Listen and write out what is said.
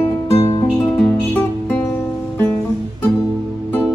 (no speech)